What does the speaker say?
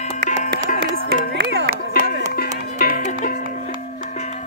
That one is for real. I love it.